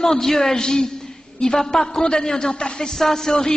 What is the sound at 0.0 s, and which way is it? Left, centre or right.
A woman's voice, centre.